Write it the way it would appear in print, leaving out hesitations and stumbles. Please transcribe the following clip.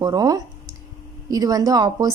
போகிறோம். இது வந்து ஆப்போசிட்.